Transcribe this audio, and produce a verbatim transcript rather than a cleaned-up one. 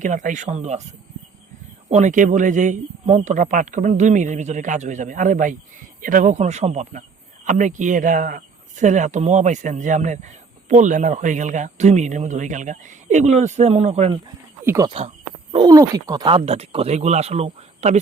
কিনা তাই সন্দেহ আছে। অনেকে বলে যে মন্ত্রটা পাঠ করবেন, দুই মিনিটের ভিতরে কাজ হয়ে যাবে। আরে ভাই, এটা কখনো সম্ভব না। আপনি কি এটা ছেলে হাতে মোয়া পাইছেন যে আপনি পড়লেন আর হয়ে গেল গা, দুই মিনিটের মধ্যে হয়ে গেল গা? এগুলো হচ্ছে মনে করেন ই কথা, অলৌকিক কথা, আধ্যাত্মিক কথা। এগুলো আসলে তাবিজ।